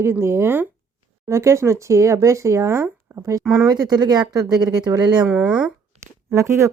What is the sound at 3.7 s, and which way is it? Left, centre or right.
Speech, right.